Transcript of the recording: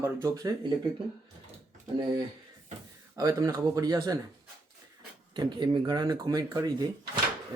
મારું જોબ છે ઇલેક્ટ્રિકનું. અને હવે તમને ખબર પડી જશે ને, કેમ કે મેં ઘણાને કોમેન્ટ કરી હતી.